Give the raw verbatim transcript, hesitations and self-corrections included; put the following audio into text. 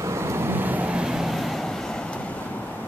(no speech)